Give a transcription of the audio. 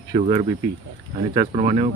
Sugar, BP आणि त्याचप्रमाणे.